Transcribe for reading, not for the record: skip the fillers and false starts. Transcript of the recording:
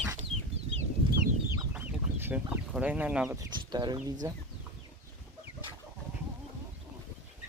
I tu trzy kolejne, nawet cztery widzę.